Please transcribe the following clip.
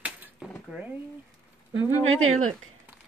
Gray? Right there, look.